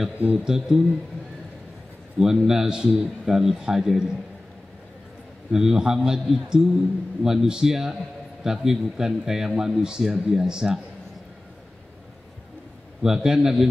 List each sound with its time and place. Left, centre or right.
0.5 s speech: centre
2.1 s speech: centre
5.5 s speech: centre
13.0 s speech: centre